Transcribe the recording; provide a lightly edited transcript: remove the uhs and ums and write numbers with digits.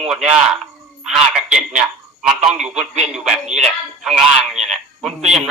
งวดเนี้ย5กับ7เนี่ย มันต้องอยู่ป้วนเปี้ยนอยู่แบบนี้แหละ ข้างล่างเนี่ยแหละป้วนเปี้ยน